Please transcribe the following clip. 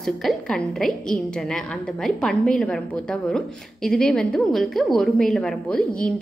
பசுக்கள் கன்றை ஈன்றன. அந்த மாதிரி பன்மையில் வரும்போது தான் வரும். இதுவே வந்து உங்களுக்கு ஒருமையில் வரும்போது.